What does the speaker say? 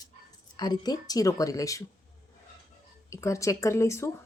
આ રીતે ચીરો કરી લઈશું. એકવાર ચેક કરી લઈશું.